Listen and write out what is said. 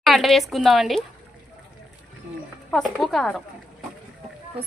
Salt వేసుకుందామండి. పసుపు, కారం.